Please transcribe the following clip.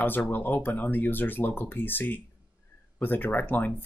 Browser will open on the user's local PC. With a direct line.